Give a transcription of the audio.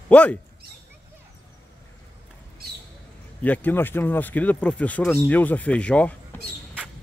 Oi! E aqui nós temos nossa querida professora Neuza Feijó.